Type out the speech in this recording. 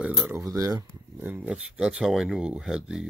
Lay that over there, and that's how I knew it had the